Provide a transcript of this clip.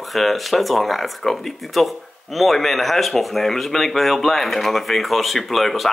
Sleutelhanger uitgekomen die ik nu toch mooi mee naar huis mocht nemen. Dus daar ben ik wel heel blij mee, want dat vind ik gewoon super leuk als